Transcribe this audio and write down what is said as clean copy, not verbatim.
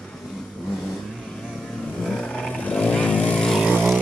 (no speech)